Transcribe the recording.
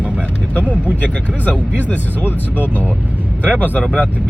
Моменти. Тому будь-яка криза у бізнесі зводиться до одного: треба заробляти.